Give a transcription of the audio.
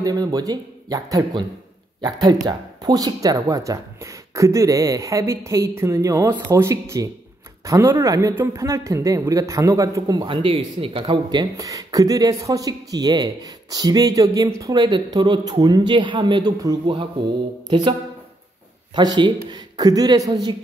되면 뭐지? 약탈꾼, 약탈자, 포식자라고 하자. 그들의 habitat는요, 서식지. 단어를 알면 좀 편할 텐데 우리가 단어가 조금 안 되어 있으니까 가볼게. 그들의 서식지에 지배적인 predator로 존재함에도 불구하고. 됐어? 다시 그들의 서식.